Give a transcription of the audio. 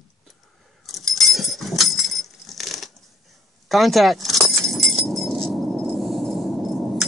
Contact.